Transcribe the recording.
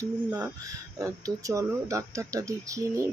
দূর না। তো চলো ডাক্তারটা দেখিয়ে নিই।